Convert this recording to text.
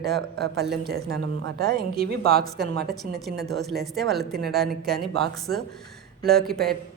పళ్ళెం చేసినాను అనమాట. ఇంక ఇవి బాక్స్ అనమాట. చిన్న చిన్న దోశలు వేస్తే వాళ్ళు తినడానికి కానీ బాక్స్లోకి.